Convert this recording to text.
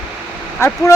আর পুরো।